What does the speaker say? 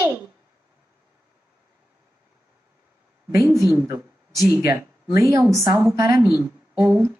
Bem-vindo. Diga, leia um salmo para mim, ou